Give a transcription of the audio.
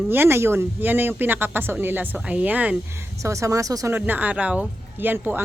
Yan na yun. Yan na yung pinakapaso nila. So, ayan. So, sa mga susunod na araw, yan po ang